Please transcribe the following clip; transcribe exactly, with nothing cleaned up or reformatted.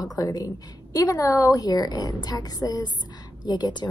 Clothing, even though here in Texas, you get to